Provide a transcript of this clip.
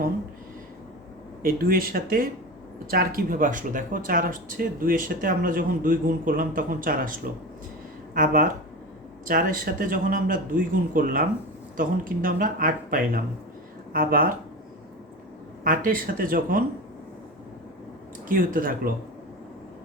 এই দুইয়ের সাথে 4 কীভাবে আসলো? দেখো, 4 আসছে দুইয়ের সাথে আমরা যখন 2 গুণ করলাম তখন 4 আসলো। আবার চারের সাথে যখন আমরা 2 গুণ করলাম তখন কিন্তু আমরা 8 পাইলাম। আবার আটের সাথে যখন কি হতে থাকলো?